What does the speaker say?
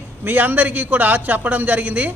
మీ అందరికీ కూడా చెప్పడం జరిగింది.